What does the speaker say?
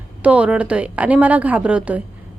तो ओरडतोय आणि मला घाबरवतोय.